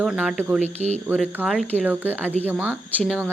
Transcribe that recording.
நாட்டுக்கோழிக்கு ஒரு 1/4 கிலோவுக்கு அதிகமாக சின்ன வெங்காயம்.